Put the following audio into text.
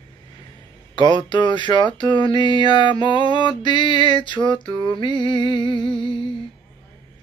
কত শত নিয়ামত দিয়েছ তুমি।